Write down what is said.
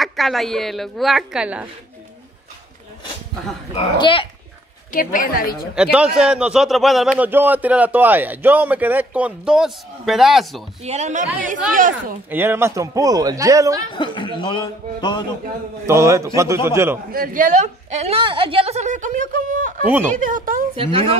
Guácala, hielo, guácala. Qué pena, bicho. Entonces nosotros, bueno, al menos yo tiré la toalla. Yo me quedé con dos pedazos. Y era el más delicioso. Y era el más trompudo. El hielo. No, todo esto. Todo esto. ¿Cuánto hizo el hielo? El hielo. No, el hielo solo se comió como uno. Así, dejó todo.